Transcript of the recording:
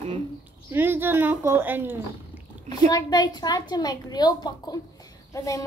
This does not go anywhere. It's like they tried to make real popcorn, but they